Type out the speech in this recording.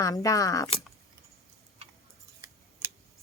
ามดาบ